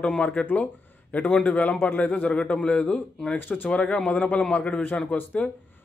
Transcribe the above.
మార్కెట్లో ఎటువంటి వేలంపాట్లు అయితే జరగటం లేదు. నెక్స్ట్ చివరగా మదనపల్లి మార్కెట్ విషయానికి వస్తే.